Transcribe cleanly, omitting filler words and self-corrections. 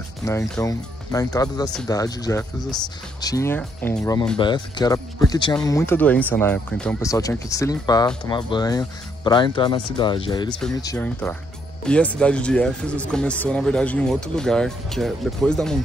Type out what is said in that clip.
Né? Então, na entrada da cidade de Éfeso tinha um Roman Bath, que era porque tinha muita doença na época, então o pessoal tinha que se limpar, tomar banho para entrar na cidade, aí eles permitiam entrar. E a cidade de Éfeso começou, na verdade, em um outro lugar, que é depois da montanha.